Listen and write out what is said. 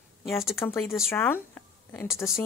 You have to complete this round into the same.